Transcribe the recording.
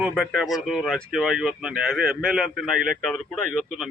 ಭೇಟಿ ಆಗ್ಬಾರ್ದು ರಾಜಕೀಯವಾಗಿ. ಇವತ್ತು ನಾನು as MLA ಅಂತ ನಾ ಇಲೆಕ್ಟ್ ಆದರೂ ಕೂಡ ಇವತ್ತು ನಾನು.